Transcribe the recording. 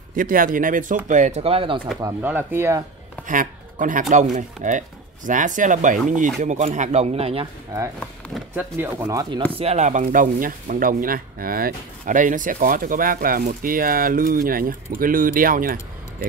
Tiếp theo thì nay bên shop về cho các bác cái dòng sản phẩm đó là cái con hạc đồng này. Đấy, giá sẽ là 70.000 cho một con hạc đồng như này nhá. Đấy, chất liệu của nó thì nó sẽ là bằng đồng nhá, bằng đồng như này. Đấy, ở đây nó sẽ có cho các bác là một cái lư như này nhá, một cái lư đeo như này. Để